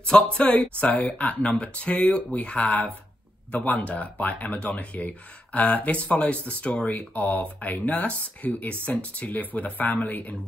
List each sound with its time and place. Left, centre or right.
0.0 s speech: left